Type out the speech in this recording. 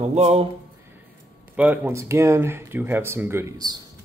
Low, but once again, do have some goodies.